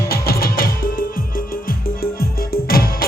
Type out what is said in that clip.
(no speech)